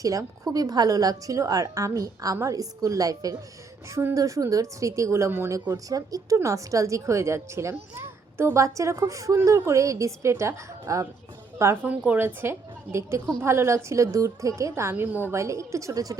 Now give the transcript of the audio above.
খুবই ভালো লাগছিল। আর আমি আমার স্কুল লাইফের সুন্দর সুন্দর স্মৃতিগুলো মনে করছিলাম, একটু নস্টালজিক হয়ে যাচ্ছিলাম। তো বাচ্চারা খুব সুন্দর করে এই ডিসপ্লেটা পারফর্ম করেছে, দেখতে খুব ভালো লাগছিল দূর থেকে। তা আমি মোবাইলে একটু ছোট ছোট।